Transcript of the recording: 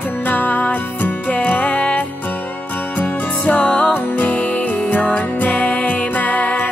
Cannot forget. You told me your name.